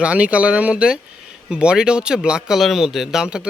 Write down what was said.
রানি কালারের মধ্যে, বডিটা হচ্ছে ব্ল্যাক কালারের মধ্যে, দাম থাকতে।